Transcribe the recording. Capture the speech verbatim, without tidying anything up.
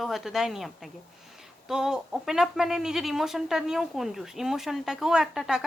হয়তো দেয়নি আপনাকে। তো ওপেন আপ মানে নিজের ইমোশনটা নিয়েও কঞ্জুস, ইমোশনটাকেও একটা টাকা।